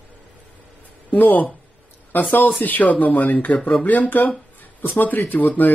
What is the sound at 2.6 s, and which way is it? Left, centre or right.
Speech, left.